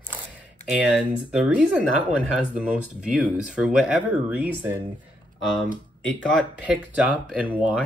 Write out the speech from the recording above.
And the reason that one has the most views, for whatever reason, it got picked up and watched.